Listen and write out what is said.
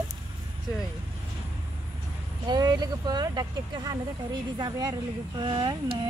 जै। नै लोगोफोर, दा केकखौ हानो थाखाय रेडि जाबाय आरो लोगोफोर। नै।